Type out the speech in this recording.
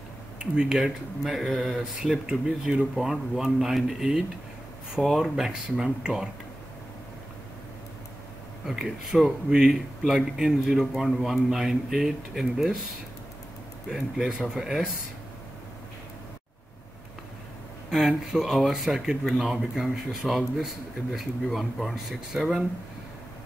We get slip to be 0.198 for maximum torque. Okay, so we plug in 0.198 in this in place of S, and so our circuit will now become, if you solve this, this will be 1.67.